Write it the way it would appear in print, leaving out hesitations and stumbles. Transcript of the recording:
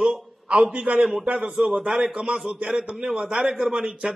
આવતીકાલે મોટા થશો, વધારે કમાશો, ત્યારે તમને વધારે કરવાની ઈચ્છા.